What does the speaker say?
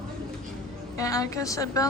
Yani arkadaşlar ben